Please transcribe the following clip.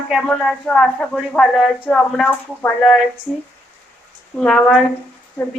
কেমন আছো? আশা করি ভালো আছো। আমরাও খুব ভালো আছি। আমার।